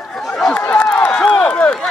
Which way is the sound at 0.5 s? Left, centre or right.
Left.